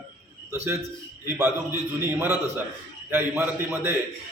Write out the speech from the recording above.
तसेच ही बाजूक जी जुनी इमारत आसा, त्या इमारतीमध्ये.